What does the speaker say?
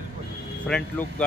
Front look.